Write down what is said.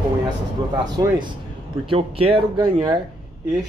Com essas brotações, porque eu quero ganhar este.